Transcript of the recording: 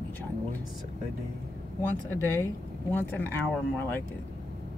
Child. Once a day. Once a day? Once an hour, more like it.